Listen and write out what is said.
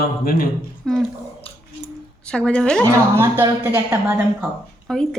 শাক ভাজা হয়ে গেছে? আমার তরফ থেকে একটা বাদাম খাও। ওই।